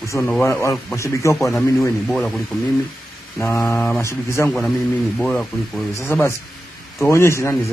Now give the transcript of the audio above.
Ushaona, mashabiki wako wanaamini wewe ni bora kuliko mimi na mashabiki zangu wanaamini mimi ni bora kuliko wewe. Sasa basi tuonyeshe nani.